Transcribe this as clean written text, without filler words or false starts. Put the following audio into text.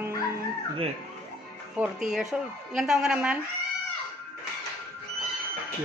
Hindi. 40 years old. Ilang taon ka naman?